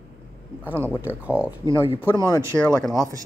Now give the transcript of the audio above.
I don't know what they're called. You know, you put them on a chair like an office